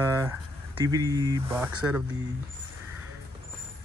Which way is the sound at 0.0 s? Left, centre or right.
Centre.